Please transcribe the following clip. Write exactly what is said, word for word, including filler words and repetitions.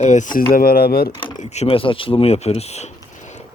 Evet, sizle beraber kümes açılımı yapıyoruz.